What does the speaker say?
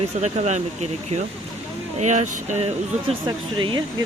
Bir sadaka vermek gerekiyor. Eğer uzatırsak süreyi bir